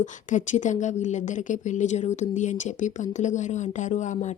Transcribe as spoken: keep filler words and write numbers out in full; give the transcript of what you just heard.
ఖచ్చితంగా వీళ్ళిద్దరికీ పెళ్లి జరుగుతుంది అని చెప్పి పంతులు గారు అంటారు. ఆ మాట.